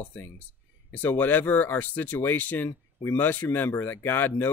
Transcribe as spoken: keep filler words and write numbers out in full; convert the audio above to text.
Things. And so whatever our situation, we must remember that God knows.